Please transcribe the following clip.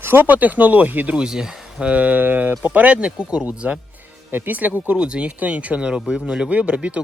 Що по технології, друзі? Попередник кукурудза. Після кукурудзи ніхто нічого не робив, нульовий обробіток.